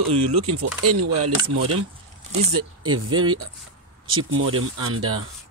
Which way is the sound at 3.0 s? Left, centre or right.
Right.